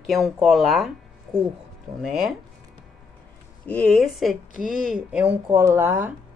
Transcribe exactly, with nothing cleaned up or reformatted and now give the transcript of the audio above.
Que é um colar curto, né? E esse aqui é um colar.